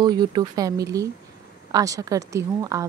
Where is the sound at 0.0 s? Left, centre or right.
Centre.